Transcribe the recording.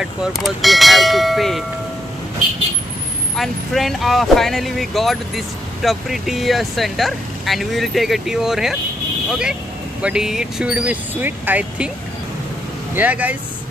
Purpose we have to pay. And friend, finally we got this Tapri tea center, and we will take a tea over here. Okay, but it should be sweet, I think. Yeah guys.